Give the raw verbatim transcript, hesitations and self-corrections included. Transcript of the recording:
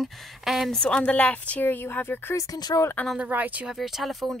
Um, so on the left here you have your cruise control, and on the right you have your telephone.